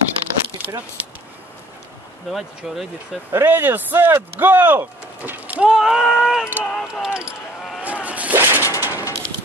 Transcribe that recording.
Вперед. Давайте, что, ready, set. Ready, set, go! Мама!